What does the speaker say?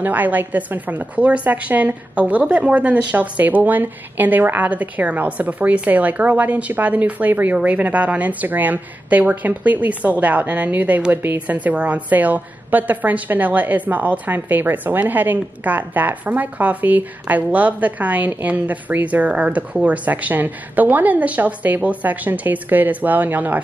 No, I like this one from the cooler section a little bit more than the shelf stable one, and they were out of the caramel. So before you say like, girl, why didn't you buy the new flavor you were raving about on Instagram? They were completely sold out, and I knew they would be since they were on sale. But the French vanilla is my all-time favorite, so I went ahead and got that for my coffee. I love the kind in the freezer or the cooler section. The one in the shelf stable section tastes good as well, and y'all know I